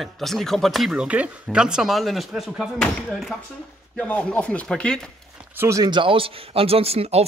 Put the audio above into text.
Das sind die kompatibel, okay? Ganz normale Nespresso-Kaffeekapseln. Hier haben wir auch ein offenes Paket. So sehen sie aus. Ansonsten auf.